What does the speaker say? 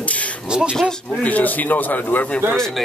Mookie just, he knows how to do every impersonation.